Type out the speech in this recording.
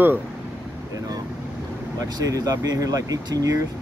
And like I said, is I've been here like 18 years.